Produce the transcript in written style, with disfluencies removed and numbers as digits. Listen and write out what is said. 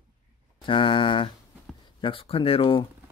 자, 약속한 대로.